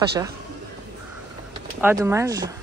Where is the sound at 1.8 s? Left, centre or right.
Centre.